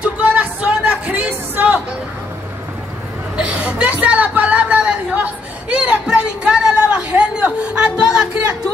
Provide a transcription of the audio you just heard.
Tu corazón a Cristo. Dice la palabra de Dios: ir a predicar el evangelio a toda criatura.